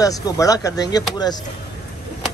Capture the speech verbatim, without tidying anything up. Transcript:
इसको बड़ा कर देंगे पूरा।